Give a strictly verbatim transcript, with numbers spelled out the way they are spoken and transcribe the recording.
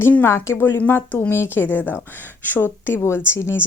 দিন মাকে বলি, মা তুমিই খেতে দাও। সত্যি বলছি, নিজে।